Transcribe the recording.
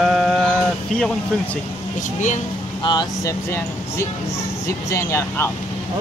54. Ich bin 17 Jahre alt.